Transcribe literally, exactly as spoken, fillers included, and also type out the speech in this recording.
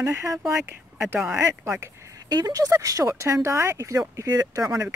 To have like a diet, like even just like a short-term diet, if you don't if you don't want to